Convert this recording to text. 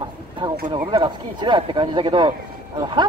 他国のことだから好きにしろやって感じだけど、反